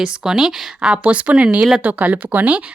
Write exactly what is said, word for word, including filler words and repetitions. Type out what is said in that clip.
తీసుకొని ఆ పసుపుని నీళ్ళతో కలుపుకొని.